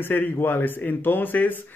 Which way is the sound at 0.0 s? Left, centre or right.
Left.